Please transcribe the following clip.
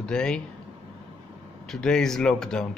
Today is lockdown.